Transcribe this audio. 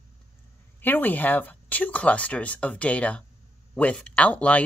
Here we have two clusters of data with outliers.